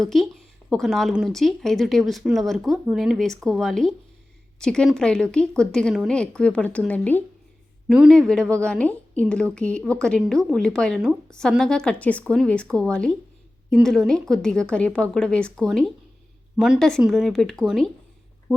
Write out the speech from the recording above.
ఒక 4 నుంచి 5 టేబుల్ స్పూన్ల వరకు నూనెని వేసుకోవాలి. చికెన్ ఫ్రైలోకి కొద్దిగా నూనె ఎక్కువే పడుతుందండి. నూనె విడవగానే ఇందులోకి ఒక 2 ఉల్లిపాయలను సన్నగా కట్ చేసుకొని వేసుకోవాలి. ఇందులోనే కొద్దిగా కరివేపాకు కూడా వేసుకొని మంట సిమ్లోనే పెట్టుకొని.